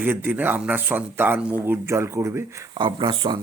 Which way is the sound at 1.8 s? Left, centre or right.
Right.